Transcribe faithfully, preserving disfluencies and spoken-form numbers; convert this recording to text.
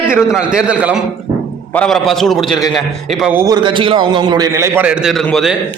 இருபத்தி நாலு தேர்தல் களம் பரபரப்பாக சூடு பிடிச்சிருக்குங்க. இப்போ ஒவ்வொரு கட்சிகளும் அவங்க அவங்களுடைய நிலைப்பாடை எடுத்துக்கிட்டு இருக்கும்போது.